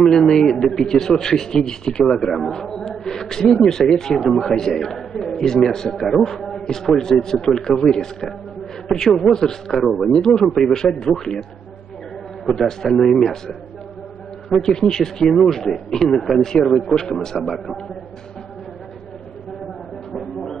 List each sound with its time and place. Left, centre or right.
0.0 s a man's voice: centre
2.2 s a man's voice: centre
5.9 s a man's voice: centre
9.7 s a man's voice: centre
10.1 s a man's voice: centre
13.0 s a man's voice: centre
16.9 s a man's voice: centre
20.1 s a sound: centre